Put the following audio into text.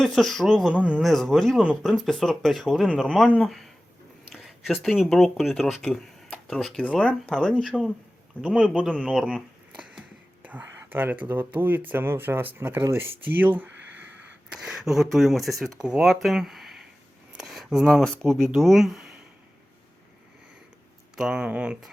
Що воно не згоріло, ну, в принципі, 45 хвилин нормально. Частині брокколі трошки, трошки зле, але нічого. Думаю, буде норм. Наталя тут готується, ми вже ось накрили стіл. Готуємося святкувати. З нами Скубіду. Та от.